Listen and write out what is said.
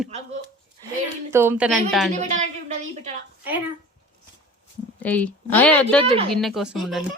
తోముతానంటాడు. ఎయ్ అయ్యే వద్దొద్దు, గిన్నె కోసం ఉండాలి.